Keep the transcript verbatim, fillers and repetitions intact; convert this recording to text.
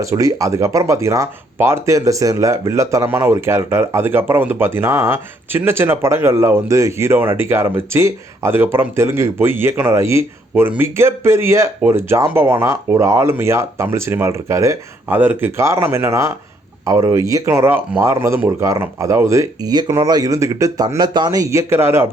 சொல்லி அதுக்கப்புறம் பார்த்தீங்கன்னா பார்த்தேன் ரசிகனில் வில்லத்தனமான ஒரு கேரக்டர். அதுக்கப்புறம் வந்து பார்த்தீங்கன்னா சின்ன சின்ன படங்களில் வந்து ஹீரோவை நடிக்க ஆரம்பித்து, அதுக்கப்புறம் தெலுங்குக்கு போய் இயக்குனராகி ஒரு மிகப்பெரிய ஒரு ஜாம்பவானாக, ஒரு ஆளுமையாக தமிழ் சினிமாவில் இருக்கார். அதற்கு காரணம் என்னென்னா அவர் இயக்குனராக மாறினதும் ஒரு காரணம். அதாவது இயக்குனராக இருந்துக்கிட்டு தன்னைத்தானே இயக்குறாரு.